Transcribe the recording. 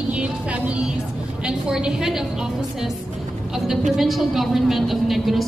Families and for the head of offices of the provincial government of Negros.